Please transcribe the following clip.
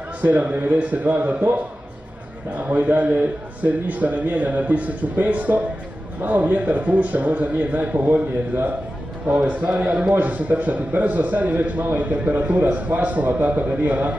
7,92 za to. Tamo i dalje se ništa ne mijenja na 1500. Malo vjetar puše, možda nije najpovoljnije za ove stvari, ali može se trčati brzo. Sad je već malo i temperatura splasnula, tako da nije onako.